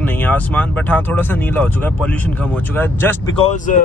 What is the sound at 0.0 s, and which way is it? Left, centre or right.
Speech, centre.